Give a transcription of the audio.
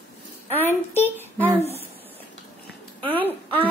Auntie and.